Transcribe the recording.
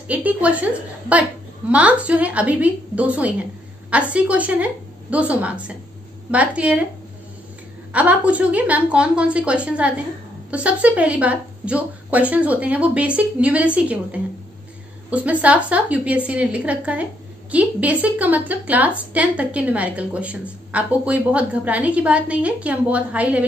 80 questions, but marks जो है अभी भी 200 ही हैं। 80 क्वेश्चन है, 200 मार्क्स है। बात क्लियर है? अब आप पूछोगे मैम कौन कौन से क्वेश्चंस आते हैं, तो सबसे पहली बात जो क्वेश्चंस होते हैं वो बेसिक न्यूमेरेसी के होते हैं। उसमें साफ साफ यूपीएससी ने लिख रखा है कि बेसिक का मतलब क्लास 10 तक के न्यूमेरिकल क्वेश्चंस। आपको कोई बहुत घबराने की बात नहीं है कि हम बहुत हाई लेवल।